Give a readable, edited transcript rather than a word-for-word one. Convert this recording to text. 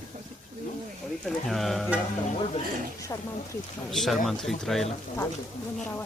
Sherman Tree Trail. Tak,